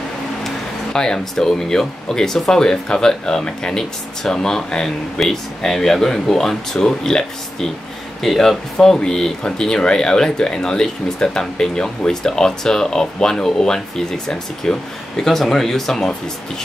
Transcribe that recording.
Hi, I'm Mr. Ming Yeoh. Okay, so far we have covered mechanics, thermal and waves, and we are going to go on to electricity. Okay, before we continue, right, I would like to acknowledge Mr. Tan Peng Yong, who is the author of 1001 Physics MCQ, because I'm going to use some of his teaching.